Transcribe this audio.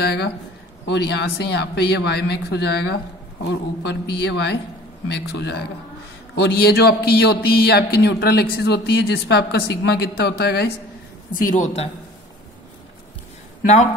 जाएगा और यहाँ से यहाँ पे ये वाई मैक्स हो जाएगा और ऊपर भी ये वाई मैक्स हो जाएगा। और ये जो आपकी ये होती है, ये आपकी न्यूट्रल एक्सिस होती है जिस पे आपका सिग्मा कितना होता है गाइस, जीरो होता है। नाउ।